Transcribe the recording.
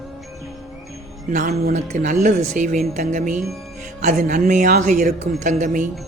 நான் உனக்கு நல்லது செய்வேன் தங்கமே. அது நன்மையாக இருக்கும் தங்கமே.